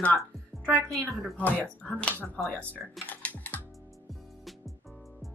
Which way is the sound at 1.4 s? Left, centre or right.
Left.